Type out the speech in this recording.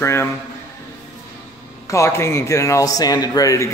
Trim, caulking and getting it all sanded, ready to